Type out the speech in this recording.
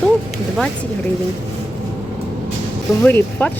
120 гривень. Виріб фарш.